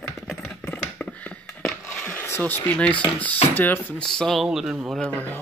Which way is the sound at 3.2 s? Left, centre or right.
Left.